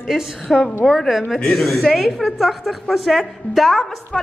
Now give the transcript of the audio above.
Het is geworden met 87% dames.